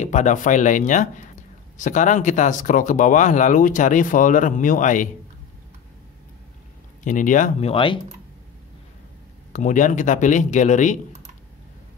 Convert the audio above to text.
Pada file lainnya. Sekarang kita scroll ke bawah lalu cari folder MIUI. Ini dia MIUI. Kemudian kita pilih gallery.